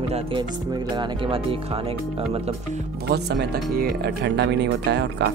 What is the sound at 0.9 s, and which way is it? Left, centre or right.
Speech, centre.